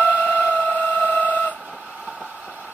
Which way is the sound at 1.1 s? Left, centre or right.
Left.